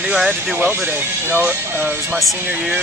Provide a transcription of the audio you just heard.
I knew I had to do well today. You know, it was my senior year.